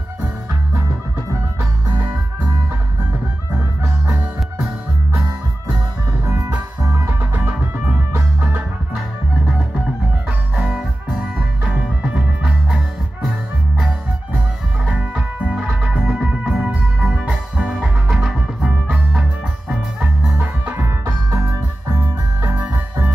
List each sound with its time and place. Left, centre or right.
4.1 s music: centre
6.2 s music: right
10.5 s music: centre
12.6 s music: centre
18.6 s music: centre
19.7 s music: centre
20.3 s music: right